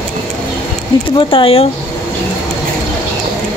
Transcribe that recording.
Dito ba tayo?